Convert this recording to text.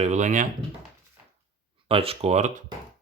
Живлення, патчкорд.